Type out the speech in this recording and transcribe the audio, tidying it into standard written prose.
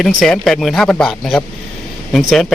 185,000 บาทนะครับ